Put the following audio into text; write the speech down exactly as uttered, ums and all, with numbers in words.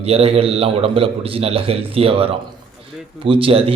இரைகள் எல்லாம் உடம்புல பிடிச்சி நல்லா ஹெல்த்தியாக வரும். பூச்சி அதிக.